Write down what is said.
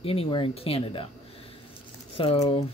anywhere in Canada. So